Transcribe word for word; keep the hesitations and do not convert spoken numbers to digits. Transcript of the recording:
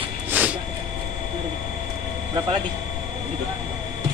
Berapa lagi? Itu.